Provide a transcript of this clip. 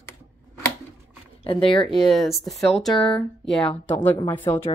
And there is the filter. Yeah, don't look at my filter.